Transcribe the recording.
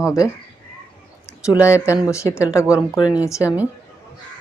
হবে। চুলায় প্যান বসিয়ে তেলটা গরম করে নিয়েছি আমি।